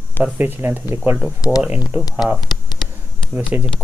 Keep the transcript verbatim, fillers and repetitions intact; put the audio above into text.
Per pitch length is equal to four into half, which is equal.